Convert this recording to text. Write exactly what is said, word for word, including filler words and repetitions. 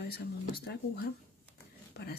Atravesamos nuestra aguja para